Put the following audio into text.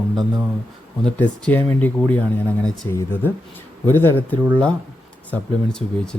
ഉണ്ടെന്ന് ഒന്ന് ടെസ്റ്റ് ചെയ്യാൻ വേണ്ടി കൂടിയാണ് ഞാൻ അങ്ങനെ ചെയ്തത്. ഒരു തരത്തിലുള്ള സപ്ലിമെൻറ്റ്സ് ഉപയോഗിച്ചില്ല.